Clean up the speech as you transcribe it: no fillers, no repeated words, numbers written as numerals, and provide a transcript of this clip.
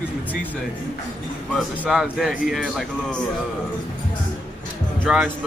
Matthysse. But besides that, he had like a little dry spell.